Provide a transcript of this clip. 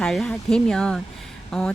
잘 되면.